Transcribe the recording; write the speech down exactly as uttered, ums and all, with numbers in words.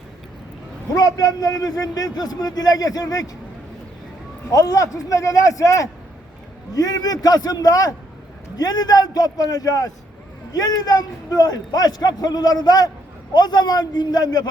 Problemlerimizin bir kısmını dile getirdik. Allah kısmet ederse yirmi Kasım'da yeniden toplanacağız. Yeniden başka konuları da o zaman gündem yapacağız.